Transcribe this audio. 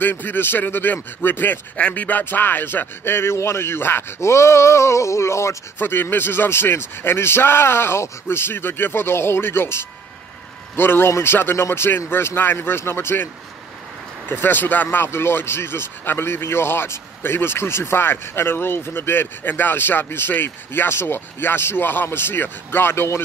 Then Peter said unto them, repent and be baptized, every one of you, oh Lord, for the remission of sins, and ye shall receive the gift of the Holy Ghost. Go to Romans chapter number 10, verse 9 and verse number 10. Confess with thy mouth the Lord Jesus and believe in your hearts that he was crucified and arose from the dead, and thou shalt be saved. Yahshua, Yahshua HaMashiach. God don't want to